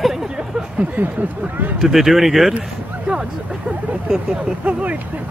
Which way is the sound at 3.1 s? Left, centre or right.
Right.